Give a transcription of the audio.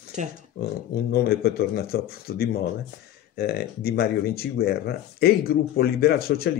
Certo. Un nome poi tornato appunto di moda, di Mario Vinciguerra, e il gruppo liberal socialista.